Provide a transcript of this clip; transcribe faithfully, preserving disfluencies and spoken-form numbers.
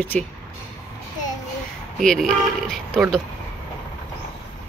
मिर्ची ये रही, ये रही, ये रही, तोड़ दो।